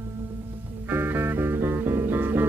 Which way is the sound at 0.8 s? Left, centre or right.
Right.